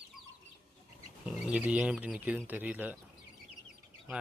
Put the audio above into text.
இது ஏன் இப்படி நிற்கிதுன்னு தெரியல.